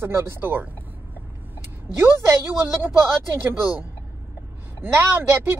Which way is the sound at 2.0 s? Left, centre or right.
Right.